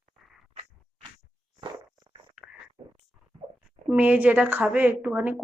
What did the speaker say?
মেয়ে যেটা খাবে একটুখানি।